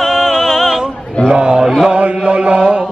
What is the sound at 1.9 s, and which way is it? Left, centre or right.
Chant, right.